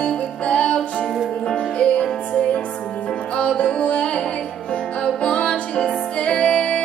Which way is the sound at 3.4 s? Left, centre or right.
Left.